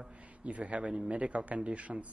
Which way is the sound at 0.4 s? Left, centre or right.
Right.